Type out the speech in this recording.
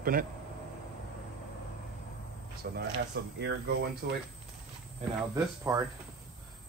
Open it. So now I have some air go into it. And now this part,